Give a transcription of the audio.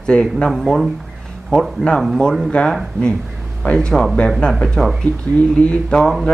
เสกน้ำมนต์ หดน้ำมนต์กา นี่ ไปชอบแบบนั้น ไปชอบพิธีรีตองกา